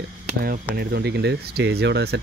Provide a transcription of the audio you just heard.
പണിയെടുത്തുകൊണ്ടിരിക്കുന്നുണ്ട്. Stage അവിടെ set.